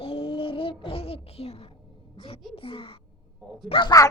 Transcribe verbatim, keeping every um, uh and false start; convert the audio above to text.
Ellerim gözüküyor. Ciddi misin? Altı Kafam.